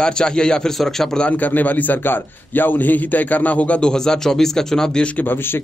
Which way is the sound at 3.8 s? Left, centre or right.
Centre.